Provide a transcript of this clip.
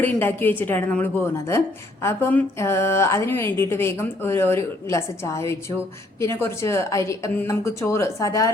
ഉണ്ടാക്കി വെച്ചിട്ടാണ് നമ്മൾ പോകുന്നത്. അപ്പം അതിന് വേണ്ടിയിട്ട് വേഗം ഒരു ഗ്ലാസ് ചായ വെച്ചു. പിന്നെ കുറച്ച് അരി, നമുക്ക് ചോറ് സാധാരണ.